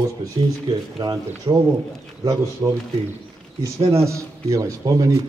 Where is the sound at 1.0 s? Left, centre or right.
Right.